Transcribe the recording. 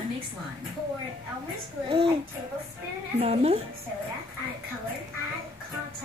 Mix lime. Pour Elmer's glue, a tablespoon of Mama? Baking soda, add color, add contact.